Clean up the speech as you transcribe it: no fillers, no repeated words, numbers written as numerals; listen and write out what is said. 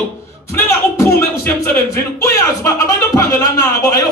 Funeka uphume usiye emsebenzini uyazi uba abantu ophangela nabo ayo.